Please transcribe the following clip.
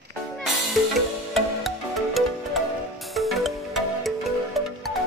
(no speech)